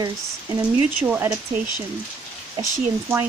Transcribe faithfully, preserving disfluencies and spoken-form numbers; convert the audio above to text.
In a mutual adaptation, as she entwined.